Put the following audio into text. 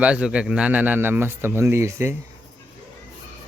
બાજુ કંઈક નાના નાના મસ્ત મંદિર છે.